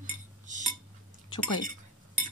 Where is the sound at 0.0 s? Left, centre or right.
Right.